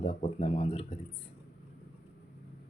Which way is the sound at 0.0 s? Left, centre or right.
Left.